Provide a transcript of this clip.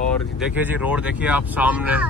और देखिए जी रोड देखिए आप सामने।